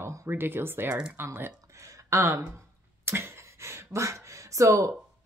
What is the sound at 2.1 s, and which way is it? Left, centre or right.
Speech, right.